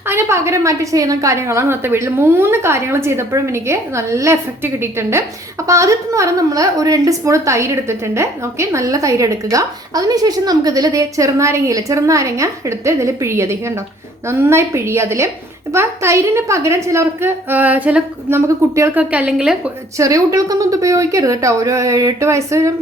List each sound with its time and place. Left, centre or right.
0.1 s a woman's voice: right
18.3 s a woman's voice: right
18.9 s a woman's voice: centre
20.0 s a woman's voice: right